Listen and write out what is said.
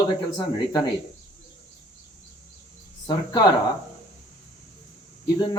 ಕೆಲಸ ನಡೀತಾನೆ ಇದೆ. ಸರ್ಕಾರ ಇದನ್ನು.